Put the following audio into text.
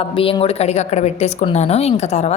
బియ్యం కూడా కడిగి అక్కడ పెట్టేసుకున్నాను. ఇంకా తర్వాత.